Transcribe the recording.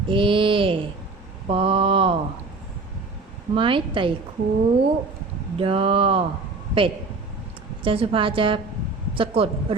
เอ ปอ ไม้ไต่คูดอ เป็ด อาจารย์สุภาจะ สะกด